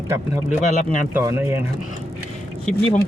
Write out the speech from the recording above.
กลับนะครับ หรือว่ารับงานต่อนั่นเองนะครับ คลิปนี้ผม